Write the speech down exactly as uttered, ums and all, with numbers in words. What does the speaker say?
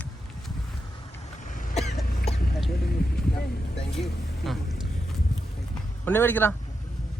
Thank you. Unni മേടിക്കടാ.